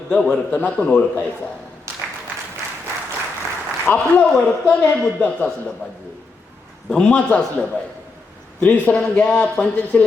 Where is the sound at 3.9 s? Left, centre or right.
Left.